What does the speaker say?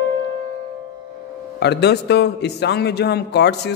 और दोस्तों इस सॉन्ग में जो हम कॉर्ड्स यूज